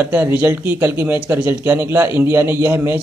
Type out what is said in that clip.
करते हैं रिजल्ट की। कल के मैच का रिजल्ट क्या निकला। इंडिया ने यह मैच